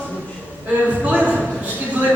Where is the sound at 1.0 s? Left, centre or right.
Right.